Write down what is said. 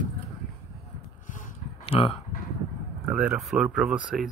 Ó, galera, flor pra vocês.